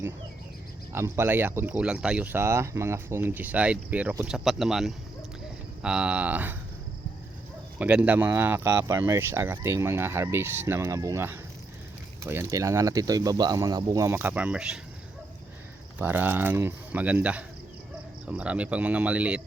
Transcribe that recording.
Ampalaya kung kulang tayo sa mga fungicide. Pero kung sapat naman, maganda mga ka-farmers ang ating mga harvest na mga bunga. So yan, kailangan natin ito ibaba ang mga bunga mga ka-farmers. Parang maganda. So marami pang mga maliliit.